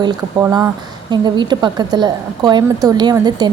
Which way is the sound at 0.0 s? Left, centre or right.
Centre.